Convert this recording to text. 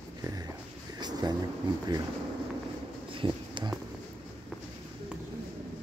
Que este año cumplió 100.